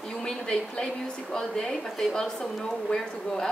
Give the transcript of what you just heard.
You mean they play music all day, but they also know where to go out?